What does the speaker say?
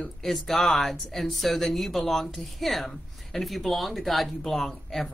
is God's, and so then you belong to him. And if you belong to God, you belong everywhere.